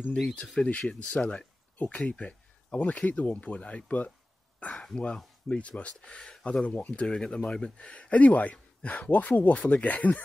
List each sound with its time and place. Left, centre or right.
0.2 s speech: centre; by 10.2 s left